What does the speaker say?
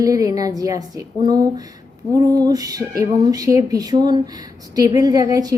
Energy আসছে, কোনো পুরুষ এবং সে ভীষণ স্টেবল জায়গায় ছিল।